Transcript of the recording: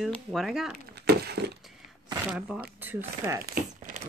What I got. So I bought two sets.